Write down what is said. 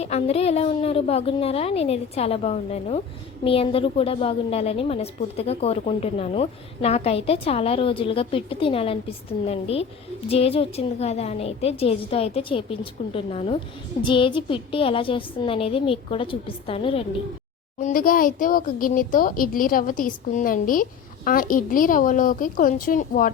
అందరూ ఎలా ఉన్నారు? బాగున్నారా? నేనైతే చాలా బాగున్నాను. మీ అందరూ కూడా బాగుండాలని మనస్ఫూర్తిగా కోరుకుంటున్నాను. నాకైతే చాలా రోజులుగా పిట్టు తినాలనిపిస్తుందండి. జేజు వచ్చింది కదా అని అయితే జేజుతో అయితే చేపించుకుంటున్నాను. జేజి పిట్టు ఎలా చేస్తుంది అనేది మీకు కూడా చూపిస్తాను రండి. ముందుగా అయితే ఒక గిన్నెతో ఇడ్లీ రవ్వ తీసుకుందండి. ఆ ఇడ్లీ రవ్వలోకి కొంచెం వాటర్.